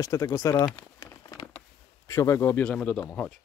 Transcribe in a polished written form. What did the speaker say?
Resztę tego sera psiowego bierzemy do domu. Chodź.